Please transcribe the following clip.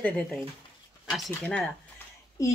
De tren. Así que nada.